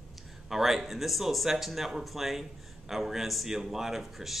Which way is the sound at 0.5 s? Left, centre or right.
Centre.